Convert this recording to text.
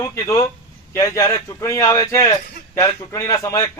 એવું કીધું કે જ્યારે ચૂંટણી આવે છે ત્યારે ચૂંટણીના સમયે.